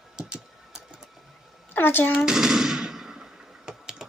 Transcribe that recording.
Zobaczcie.